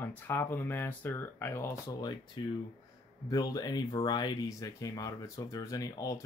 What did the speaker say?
On top of the master, I also like to build any varieties that came out of it. So if there was any